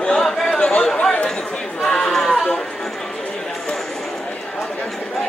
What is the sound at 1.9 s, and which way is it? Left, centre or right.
Chatter, centre.